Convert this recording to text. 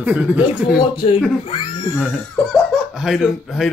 Thanks for watching. Hayden.